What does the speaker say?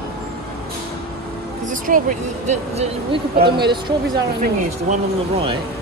Because the strawberry, we could put them where the strawberries are. The thing is, the one on the right.